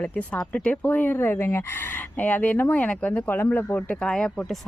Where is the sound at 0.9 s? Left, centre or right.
Left.